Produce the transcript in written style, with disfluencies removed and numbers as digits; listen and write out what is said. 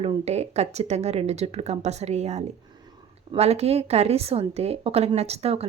ఉంటే ఖచ్చితంగా 2 జుట్లు కంపల్సరీ వేయాలి. వాళ్ళకి కర్రీస్ ఉంటే ఒకరికి నచ్చితే ఒకరికి.